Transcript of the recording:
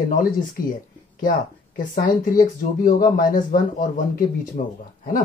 Knowledge इसकी है क्या कि sin 3x जो भी होगा -1 और 1 के बीच में होगा, है ना।